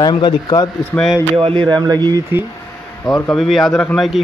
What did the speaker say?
RAM का दिक्कत, इसमें ये वाली रैम लगी हुई थी। और कभी भी याद रखना है कि।